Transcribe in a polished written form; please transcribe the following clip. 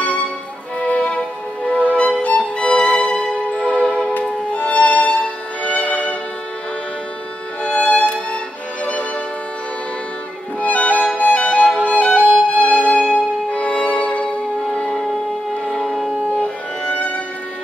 (no speech)